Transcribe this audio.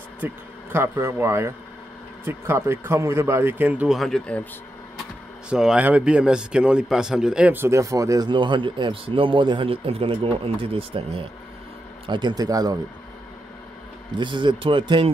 Thick copper wire. Thick copper come with the battery, can do 100 amps. So I have a BMS, it can only pass 100 amps, so therefore there's no 100 amps, no more than 100 amps gonna go into this thing here. I can take out of it. This is a 10.